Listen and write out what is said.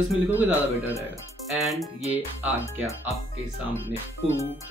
में लिखोगे ज़्यादा बेटर रहेगा। एंड ये आ गया आपके सामने पूरा।